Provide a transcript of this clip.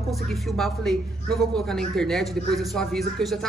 Consegui filmar, eu falei, não vou colocar na internet, depois eu só aviso, porque eu já tava